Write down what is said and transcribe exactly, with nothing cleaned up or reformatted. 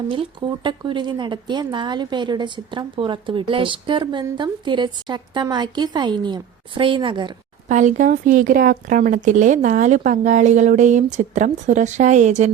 കൂട്ടക്കുരുതി നടത്തിയ നാലുപേരുടെ ചിത്രം പുറത്തുവിട്ടു. ലഷ്കർ ബന്ധം തിരച്ചിൽ ശക്തമാക്കി സൈന്യം. ശ്രീനഗർ. പഹൽഗാം ഭീകരാക്രമണത്തിലെ നാലു പങ്കാളികളുടെയും ചിത്രം സുരക്ഷാ ഏജൻസികൾ.